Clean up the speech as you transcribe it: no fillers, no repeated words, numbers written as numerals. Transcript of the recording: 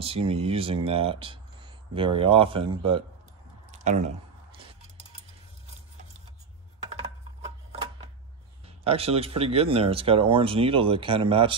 See me using that very often, but I don't know. Actually looks pretty good in there. It's got an orange needle that kind of matches.